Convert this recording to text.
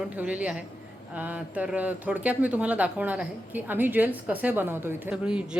ठेवलेली आहे. तर थोडक्यात मी तुम्हाला दाखवणार आहे की आम्ही जेल्स कसे बनवतो इथे. सगळी.